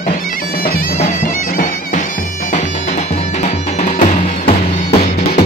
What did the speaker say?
(no speech)